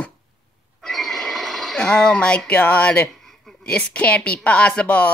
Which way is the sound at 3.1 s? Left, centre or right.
Centre.